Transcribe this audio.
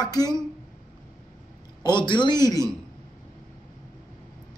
Blocking or deleting.